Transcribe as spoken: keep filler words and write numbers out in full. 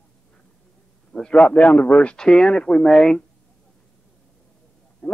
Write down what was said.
Let's drop down to verse ten, if we may. And